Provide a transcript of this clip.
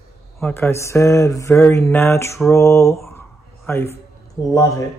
Like I said, very natural. I love it.